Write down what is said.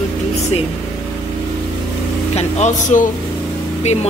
Do same. You can also pay money.